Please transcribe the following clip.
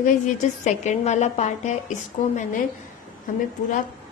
ये जो सेकंड वाला पार्ट है इसको हमें पूरा